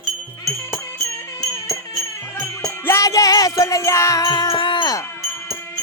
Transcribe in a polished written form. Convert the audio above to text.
யாரே சொல்லையா.